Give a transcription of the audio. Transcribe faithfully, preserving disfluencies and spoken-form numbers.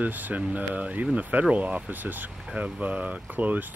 And uh, even the federal offices have uh, closed.